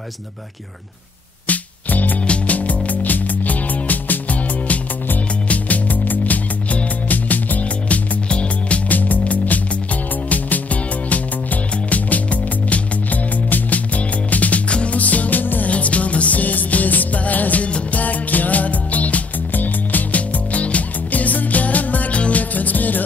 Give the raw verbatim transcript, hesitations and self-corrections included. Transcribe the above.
Spies in the backyard. Cool summer nights, mama says there's spies in the backyard. Isn't that a microwave transmitter?